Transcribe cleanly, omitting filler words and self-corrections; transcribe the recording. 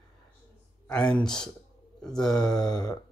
And the